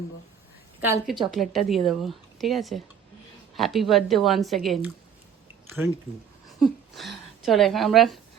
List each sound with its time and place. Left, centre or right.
0.8 s a woman's voice: centre
6.6 s speech: centre